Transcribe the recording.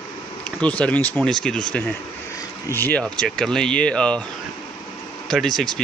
To serving spoon इसकी दूसरे हैं, ये आप चेक कर लें। ये 36 पीस।